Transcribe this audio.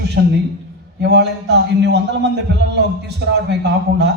ఇన్స్టిట్యూషన్ని ఇవాళ ఇన్ని వందల మంది పిల్లల్లో తీసుకురావడమే కాకుండా.